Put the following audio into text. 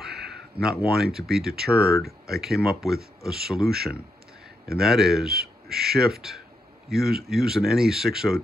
Not wanting to be deterred, I came up with a solution, and that is use an NE602